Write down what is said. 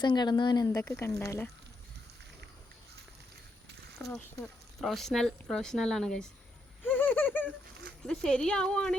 കടന്നവൻ എന്തൊക്കെ കണ്ടാലാ. പ്രൊഫഷണലാണ് ഗൈസ്. ഇത് ശരിയാവുകയാണെങ്കിൽ.